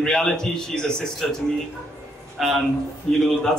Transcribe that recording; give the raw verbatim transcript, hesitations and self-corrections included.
Reality, she's a sister to me, and you know that's.